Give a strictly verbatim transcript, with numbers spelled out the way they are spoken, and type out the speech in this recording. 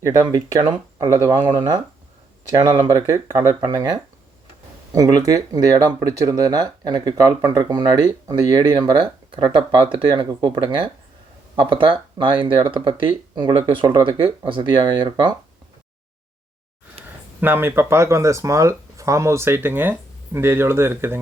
இடம் விற்கணும் அல்லது வாங்கணுன்னா சேனல் நம்பருக்கு கான்டாக்ட் பண்ணுங்கள். உங்களுக்கு இந்த இடம் பிடிச்சிருந்ததுன்னா எனக்கு கால் பண்ணுறதுக்கு முன்னாடி அந்த ஏடி நம்பரை கரெக்டாக பார்த்துட்டு எனக்கு கூப்பிடுங்க. அப்போ தான் நான் இந்த இடத்த பற்றி உங்களுக்கு சொல்கிறதுக்கு வசதியாக இருக்கும். நாம் இப்போ பார்க்க வந்த small farm house சைட்டுங்க இந்த ஏரியாவில் தான் இருக்குதுங்க.